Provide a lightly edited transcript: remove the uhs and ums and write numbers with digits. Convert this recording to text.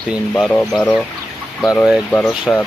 3, 12 12, 12 1, 12 7।